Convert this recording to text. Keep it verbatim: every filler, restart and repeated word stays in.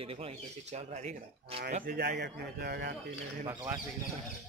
ये देखो ना, कैसे चल रहा है, दिख रहा है। हाँ, ऐसे जाएगा फिर ऐसे होगा फिर बकवास एकदम।